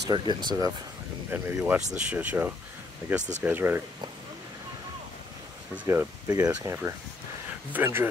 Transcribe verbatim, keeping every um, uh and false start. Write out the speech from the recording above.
Start getting set up and, and maybe watch this shit show. I guess this guy's right. He's got a big ass camper. Vengeance.